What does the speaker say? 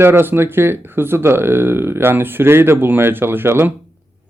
Arasındaki hızı da yani süreyi de bulmaya çalışalım.